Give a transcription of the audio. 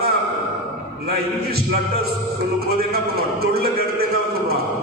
நான் English letters சொல்லும் போது என்ன பண்ணுவான்? தொல்லுக்கு அடுத்து என்ன சொல்லுவான்?